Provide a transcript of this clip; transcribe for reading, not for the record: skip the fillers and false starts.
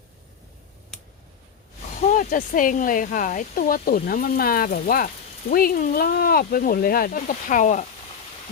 โคตรจะเซ็งเลยค่ะไอตัวตุ่นนะมันมาแบบว่าวิ่งรอบไปหมดเลยค่ะต้นกะเพราอ่ะ